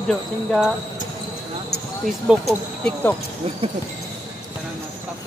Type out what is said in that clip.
Singga Facebook o TikTok.